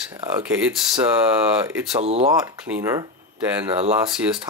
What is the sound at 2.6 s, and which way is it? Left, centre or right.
Speech, centre.